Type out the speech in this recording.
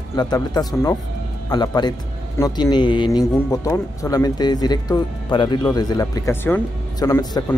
La tableta Sonoff a la pared. No tiene ningún botón, solamente es directo para abrirlo desde la aplicación. Solamente está con